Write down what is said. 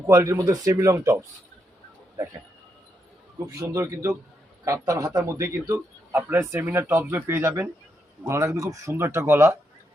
কোয়ালিটির মধ্যে semi long tops দেখেন, খুব সুন্দর কিন্তু কাপ্তান হাতার মধ্যে কিন্তু আপনারা সেমিনার টপসগুলো পেয়ে যাবেন। গলাটা কিন্তু খুব সুন্দর একটা গলা।